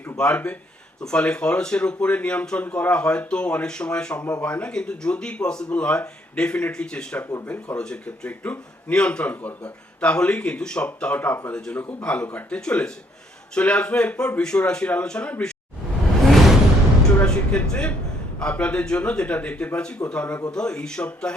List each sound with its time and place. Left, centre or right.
0.2 s speech: centre
16.2 s music: centre
17.2 s speech: centre